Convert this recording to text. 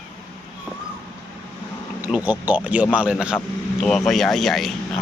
ลูกเขาเกาะเยอะมากเลยนะครับ ตัวก็ย้ายใหญ่